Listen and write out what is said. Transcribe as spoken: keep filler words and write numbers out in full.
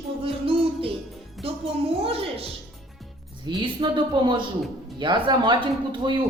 Повернути. Допоможеш? Звісно, допоможу. Я за матінку твою.